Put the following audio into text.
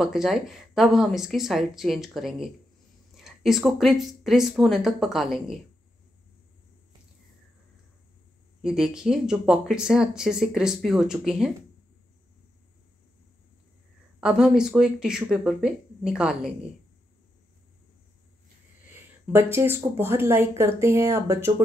पक जाए तब हम इसकी साइड चेंज करेंगे। इसको क्रिस्प होने तक पका लेंगे। ये देखिए जो पॉकेट्स हैं अच्छे से क्रिस्पी हो चुकी हैं। अब हम इसको एक टिश्यू पेपर पे निकाल लेंगे। बच्चे इसको बहुत लाइक करते हैं। आप बच्चों को